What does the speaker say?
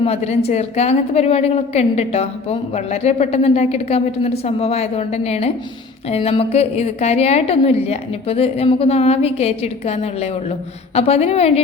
മധുരം ചേർക്കുക, അങ്ങനത്തെ പരിപാടികളൊക്കെ ഉണ്ട് കേട്ടോ. അപ്പം വളരെ പെട്ടെന്ന് ഉണ്ടാക്കിയെടുക്കാൻ പറ്റുന്നൊരു സംഭവം ആയതുകൊണ്ട് തന്നെയാണ് നമുക്ക് ഇത് കാര്യമായിട്ടൊന്നുമില്ല. ഇനിയിപ്പോൾ ഇത് നമുക്കൊന്ന് ആവി കയറ്റിയെടുക്കുക എന്നുള്ളേ ഉള്ളൂ. അപ്പോൾ അതിന് വേണ്ടി.